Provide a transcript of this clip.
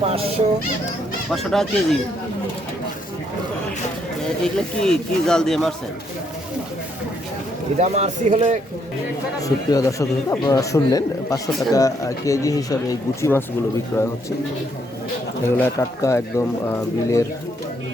500। 500 টাকা কেজি। এগুলো কি কি জাল দিয়ে মারছেন? এটা মারছি হলে। সুপ্রিয় দর্শক শ্রোতা, আপনারা শুনলেন 500 টাকা কেজি হিসাবে এই গুচি মাছগুলো বিক্রয় হচ্ছে। এগুলো টাটকা একদম বিলের।